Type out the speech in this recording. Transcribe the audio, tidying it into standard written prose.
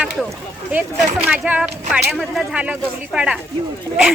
लागतो. एक तसं माझ्या पाड्यामधलं झालं गवलीपाडा.